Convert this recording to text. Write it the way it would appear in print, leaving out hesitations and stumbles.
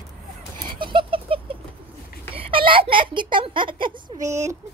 Ala na kita makas, Bin.